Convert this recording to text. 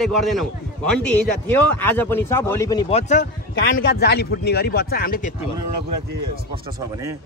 गर्दैनौँ। घन्टी हिजो थियो, आज पनि छ, भोलि पनि बज्छ, कानका जाली फुट्ने गरी बज्छ। हामीले त्यति एउटा कुरा के स्पष्ट छ भने।